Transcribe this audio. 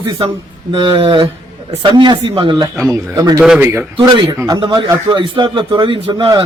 Sufism, இந்த சன்னியாசிம்பாங்கல்ல, துறவிகள். அந்த மாதிரி இஸ்லாத்துல துறவின்னு சொன்னா